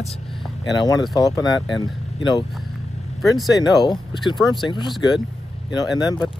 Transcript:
And I wanted to follow up on that, and, you know, for him to say no, which confirms things, which is good, you know, and then, but